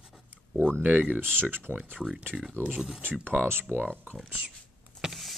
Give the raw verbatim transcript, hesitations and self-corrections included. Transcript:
or negative six point three two. Those are the two possible outcomes.